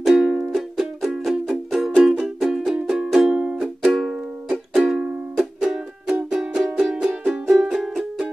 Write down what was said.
(no speech)